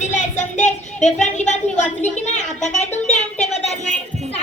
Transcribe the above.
दिलाय संदेश. पेपरातली बातमी वाचली की नाही? आता काय तुमचे अंगठे बदल नाही.